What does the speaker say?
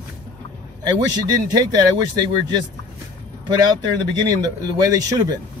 I wish it didn't take that. I wish they were just put out there in the beginning the way they should have been.